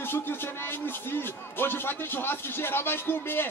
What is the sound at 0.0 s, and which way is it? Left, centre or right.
Speech, left.